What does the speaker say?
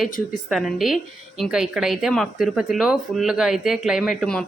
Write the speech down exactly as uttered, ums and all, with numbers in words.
చూపిస్తానండి. ఇంకా ఇక్కడైతే మాకు తిరుపతిలో ఫుల్గా అయితే క్లైమేట్ మొత్తం.